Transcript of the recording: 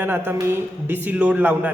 आता मी DC load लावणार.